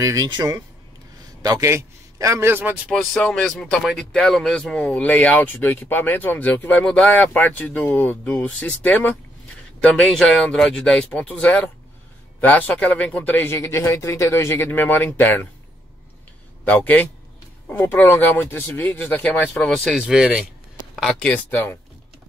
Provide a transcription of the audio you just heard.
2021, tá ok? É a mesma disposição, o mesmo tamanho de tela, o mesmo layout do equipamento, vamos dizer. O que vai mudar é a parte do sistema. Também já é Android 10.0, tá? Só que ela vem com 3 GB de RAM e 32 GB de memória interna, tá ok? Não vou prolongar muito esse vídeo, isso daqui é mais para vocês verem a questão.